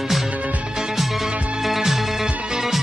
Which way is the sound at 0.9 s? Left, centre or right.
Centre.